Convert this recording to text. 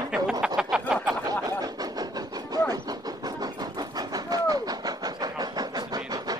Right. Go! How hot must it be in that